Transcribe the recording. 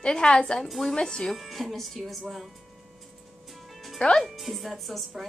It has. We missed you. I missed you as well. Really? Is that so surprising?